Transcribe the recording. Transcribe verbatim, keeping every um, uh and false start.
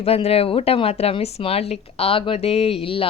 ಬಂದರೆ ಊಟ ಮಾತ್ರ ಮಿಸ್ ಮಾಡ್ಲಿಕ್ಕೆ ಆಗೋದೇ ಇಲ್ಲ.